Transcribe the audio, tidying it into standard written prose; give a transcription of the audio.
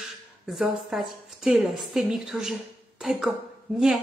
Zostać w tyle z tymi, którzy tego nie.